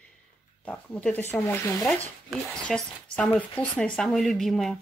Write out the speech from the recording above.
Так, вот это все можно убрать. И сейчас самое вкусное, самое любимое.